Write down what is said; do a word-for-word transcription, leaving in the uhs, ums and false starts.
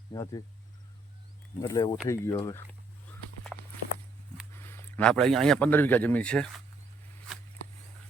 ત્યાંથી, એટલે એવું થઈ ગયું હવે. અને આપણે અહીંયા અહીંયા પંદર વીઘા જમીન છે.